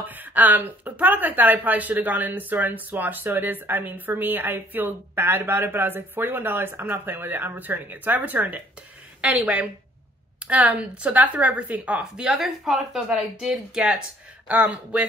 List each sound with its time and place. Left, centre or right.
0.0 s speech: right; by 14.0 s centre
14.5 s speech: right